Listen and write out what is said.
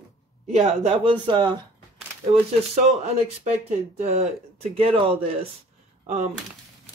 Yeah, that was, it was just so unexpected to get all this.